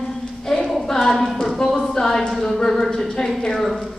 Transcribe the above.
Able-bodied for both sides of the river to take care of.